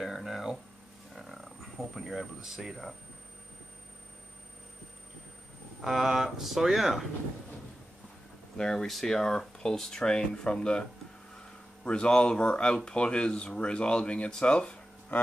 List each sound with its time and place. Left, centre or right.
0.0 s a sound: centre
1.1 s frog: centre
2.4 s speech: centre
5.8 s speech: centre
8.5 s speech: centre